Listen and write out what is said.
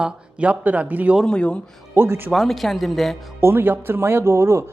Yaptırabiliyor muyum? O güç var mı kendimde? Onu yaptırmaya doğru.